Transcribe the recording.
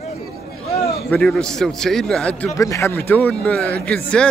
مليون و96 عند بن حمدون قزان.